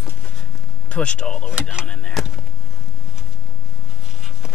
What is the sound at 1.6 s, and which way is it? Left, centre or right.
Speech, centre.